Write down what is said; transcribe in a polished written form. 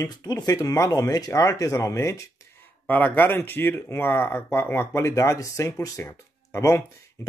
Tudo feito manualmente, artesanalmente, para garantir uma qualidade 100%, tá bom?